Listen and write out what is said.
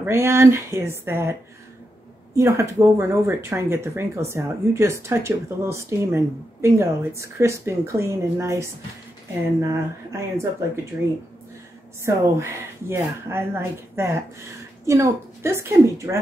Rayon is that you don't have to go over and over it trying to get the wrinkles out. You just touch it with a little steam and bingo, it's crisp and clean and nice and irons up like a dream. So yeah, I like that. You know, this can be dressed.